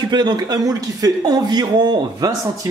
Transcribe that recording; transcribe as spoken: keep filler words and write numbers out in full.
Récupérer donc un moule qui fait environ vingt centimètres.